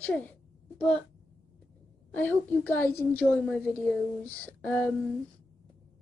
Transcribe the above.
It. But I hope you guys enjoy my videos.